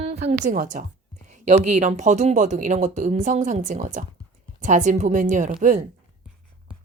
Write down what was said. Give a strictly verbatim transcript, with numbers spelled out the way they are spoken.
상징어죠. 여기 이런 버둥버둥 이런 것도 음성 상징어죠. 자, 지금 보면요, 여러분.